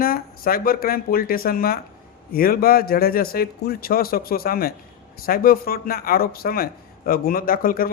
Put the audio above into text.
Cyber crime police સ્ટેશનમાં હિરલબા જાડેજા સહિત કુલ 6 શખ્સો સામે સાયબર ફ્રોડના આરોપ સામે ગુનો દાખલ કરવા.